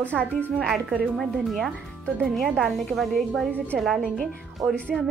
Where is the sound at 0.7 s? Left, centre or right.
Centre.